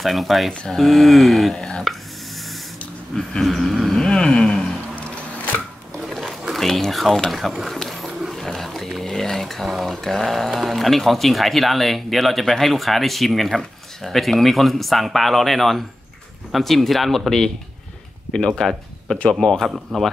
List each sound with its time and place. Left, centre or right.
0.0 s speech: centre
1.6 s speech: centre
3.2 s speech: centre
4.9 s music: left
5.9 s a sound: centre
9.0 s speech: centre